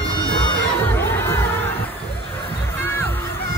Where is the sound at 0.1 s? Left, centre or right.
Centre.